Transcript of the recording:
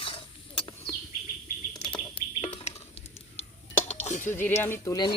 কিছু জিরে আমি তুলে।